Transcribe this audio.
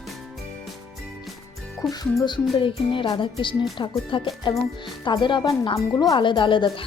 খুব সুন্দর সুন্দর এখানে রাধাকৃষ্ণের ঠাকুর থাকে এবং তাদের আবার নামগুলো আলাদা আলাদা।